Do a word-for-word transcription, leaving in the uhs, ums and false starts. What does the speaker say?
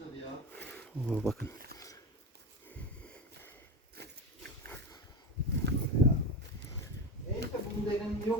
Oo, bakın. Neyse bunun derin yok.